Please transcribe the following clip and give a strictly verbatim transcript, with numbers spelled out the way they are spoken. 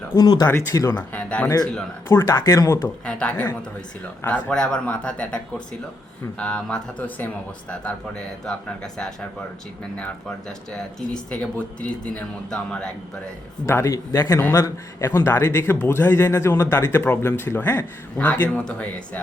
কোনো দাড়ি ছিল না। হ্যাঁ, দাড়ি মানে ছিল না। ফুল টাকের মতো। হ্যাঁ, টাকের হ্যাঁ। মতো হয়েছিল। তারপরে আবার মাথাতে অ্যাটাক করছিল, আহ, মাথা তো সেম অবস্থা। তারপরে তো আপনার কাছে আসার পর, ট্রিটমেন্ট নেওয়ার পর জাস্ট তিরিশ থেকে বত্রিশ দিনের মধ্যে আমার একবারে full- দাড়ি দেখেন, হ্যাঁ। ওনার এখন দাড়ি দেখে বোঝাই যায় না যে ওনার দাড়িতে প্রবলেম ছিল। হ্যাঁ, ওনার আগের মতো হয়ে গেছে।